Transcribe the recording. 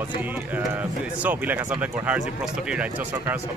যি বিশ্ব অভিলেখ আচলতে গঢ়াৰ যি প্ৰস্তুতি ৰাজ্য চৰকাৰৰ।